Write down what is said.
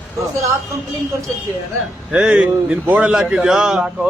तो सर, आप कंप्लेन कर सकते हैं ना। ಏಯ್, ನಿನ್ ಬೋರ್ಡ್ ಎಲ್ಲ ಹಾಕಿದ್ಯಾ?